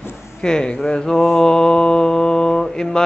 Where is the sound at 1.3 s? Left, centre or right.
Centre.